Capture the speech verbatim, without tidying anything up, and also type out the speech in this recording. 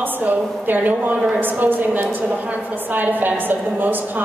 Also, they're no longer exposing them to the harmful side effects of the most common.